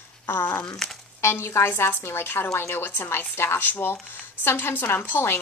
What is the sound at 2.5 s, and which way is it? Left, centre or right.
Speech, left.